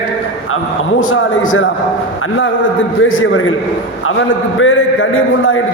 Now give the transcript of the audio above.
மூசா அலைஹிஸ்ஸலாம் அல்லாஹ்விடத்தில் பேசியவர்கள். அவர்களுக்கு பேரே கலீமுல்லா என்று.